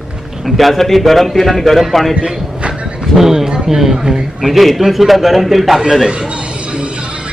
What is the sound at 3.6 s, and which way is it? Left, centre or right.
Speech, centre.